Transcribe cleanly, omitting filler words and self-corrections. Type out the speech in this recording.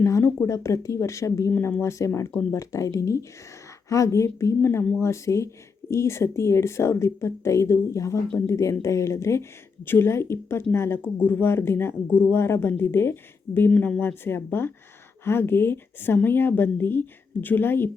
ನಾನು ಕೂಡ ಪ್ರತಿ ವರ್ಷ ಭೀಮನ ಅಮಾವಾಸ್ಯೆ ಮಾಡ್ಕೊಂಡು ಬರ್ತಾಯಿದ್ದೀನಿ. ಹಾಗೆ ಭೀಮನ ಅಮಾವಾಸ್ಯೆ ಈ ಸತಿ 2025 ಯಾವಾಗ ಬಂದಿದೆ ಅಂತ ಹೇಳಿದ್ರೆ, ಜುಲೈ 24 ಗುರುವಾರ ದಿನ, ಗುರುವಾರ ಬಂದಿದೆ ಭೀಮನ ಅಮಾವಾಸ್ಯೆ ಹಬ್ಬ. ಹಾಗೆ ಸಮಯ ಬಂದು ಜುಲೈ.